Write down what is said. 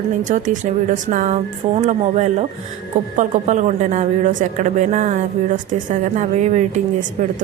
నుంచో తీసిన వీడియోస్ నా ఫోన్లో, మొబైల్లో కుప్పలు కుప్పలుగా ఉంటాయి నా వీడియోస్. ఎక్కడ పోయినా వీడియోస్ తీసా కానీ అవే ఎడిటింగ్ చేసి పెడుతూ.